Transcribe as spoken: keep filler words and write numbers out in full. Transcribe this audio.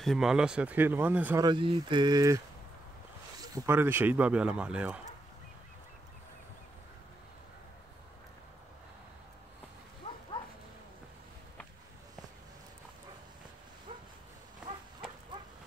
ये माला सैद खेल वन है सारा जी, ते ऊपर ते शहीद बाबे वाला माल है।